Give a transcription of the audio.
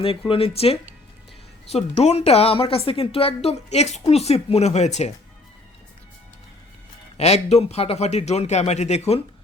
খুলে নিচ্ছি। সো ড্রোনটা আমার কাছে কিন্তু একদম এক্সক্লুসিভ মনে হয়েছে, একদম ফাটাফাটি ড্রোন ক্যামেরাটি দেখুন।